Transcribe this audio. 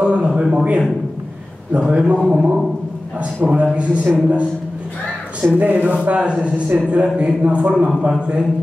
Todos los vemos bien, los vemos como, así como las bicisendas, senderos, calles, etcétera, que no forman parte.